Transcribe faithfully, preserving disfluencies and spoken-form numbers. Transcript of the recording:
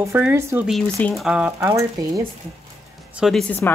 First, we'll be using uh, our paste. So this is